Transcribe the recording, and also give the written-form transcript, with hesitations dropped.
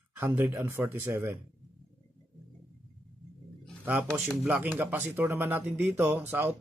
147. Tapos yung blocking capacitor naman natin dito sa